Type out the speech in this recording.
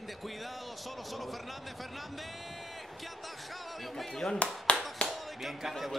Cuidado, solo Fernández, Fernández. ¡Qué atajada, Dios mío! Castellón. Atajada de Bien, Caste.